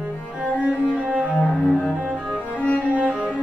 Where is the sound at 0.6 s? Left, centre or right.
Right.